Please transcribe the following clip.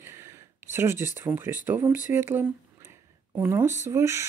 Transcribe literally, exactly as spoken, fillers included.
С Рождеством Христовым светлым. У нас вышел.